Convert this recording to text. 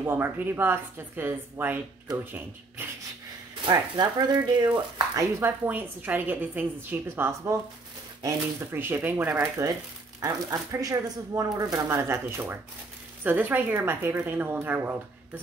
Walmart Beauty Box, just because why go change? All right, so without further ado, I use my points to try to get these things as cheap as possible and use the free shipping whenever I could. I'm pretty sure this was one order, but I'm not exactly sure. So this right here, my favorite thing in the whole entire world. This